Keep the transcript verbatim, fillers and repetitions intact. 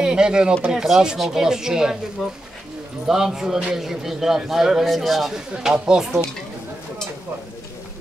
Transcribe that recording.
Медено прекрасно гласче. И Данчо да ни е жив и здрав, най-големия апостол.